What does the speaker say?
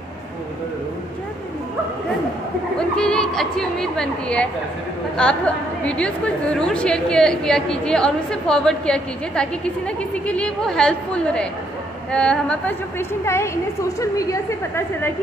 उनके लिए एक अच्छी उम्मीद बनती है। आप वीडियोस को ज़रूर शेयर किया कीजिए और उसे फॉरवर्ड किया कीजिए ताकि किसी न किसी के लिए वो हेल्पफुल रहे। हमारे पास जो पेशेंट आए, इन्हें सोशल मीडिया से पता चला कि।